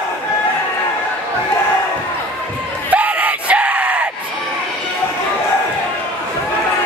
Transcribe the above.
Finish it!